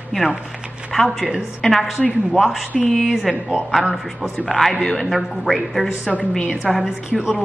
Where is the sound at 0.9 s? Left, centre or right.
Centre.